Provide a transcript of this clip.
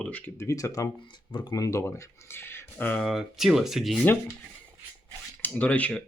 Подушки. Дивіться там в рекомендованих. Ціле сидіння. До речі,